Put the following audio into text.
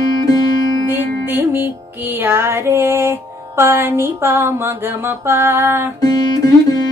தித்தி மிக்கியாரே பனி ப மகம ப.